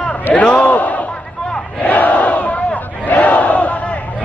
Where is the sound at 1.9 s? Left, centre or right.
Left.